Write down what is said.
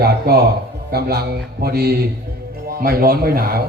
ากาศก็กำลังพอดี ไม่ร้อนไม่หนาว